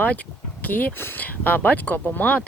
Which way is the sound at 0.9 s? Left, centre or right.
Left.